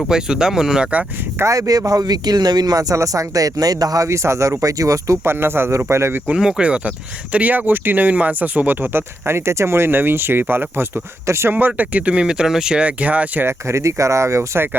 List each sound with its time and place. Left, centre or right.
0.1 s speech: centre
1.5 s speech: right
4.6 s speech: right
5.2 s speech: right
6.3 s speech: centre; by 11.5 s right
11.5 s speech: right
13.0 s speech: right
13.4 s speech: right